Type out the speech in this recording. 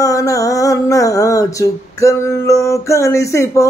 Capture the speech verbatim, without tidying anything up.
నాన్న చుక్కల్లో కలిసిపో.